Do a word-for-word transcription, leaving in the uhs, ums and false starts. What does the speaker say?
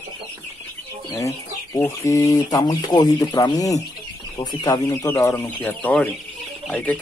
Né? Porque tá muito corrido pra mim, vou ficar vindo toda hora no criatório. Aí o que é que